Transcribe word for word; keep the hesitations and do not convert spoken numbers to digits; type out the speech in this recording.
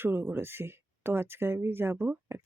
শুরু করেছি। তো আজকে আমি যাব।